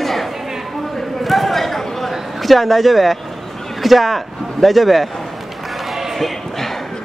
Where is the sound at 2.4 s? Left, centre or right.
Centre.